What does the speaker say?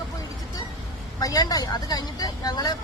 പോയി ഇടിച്ചിട്ട് വയ്യാണ്ടായി. അത് കഴിഞ്ഞിട്ട് ഞങ്ങള്